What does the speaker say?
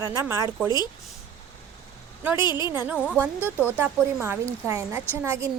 ಮಾಡ್ಕೊಳ್ಳಿ. ನೋಡಿ, ಇಲ್ಲಿ ನಾನು ಒಂದು ತೋತಾಪುರಿ ಮಾವಿನಕಾಯನ್ನು ಚೆನ್ನಾಗಿ